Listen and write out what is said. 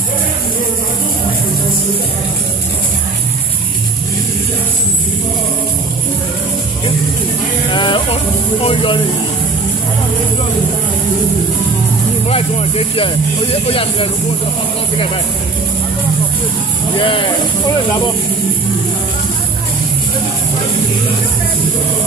Ẹ ó ń yọrí yìí. Ní ìmọ̀ àti wọn ṣe díẹ̀, ó yà mí lẹ́nu fún ọ̀sán fílẹ̀ báyìí. Yẹ ó lè jábọ̀.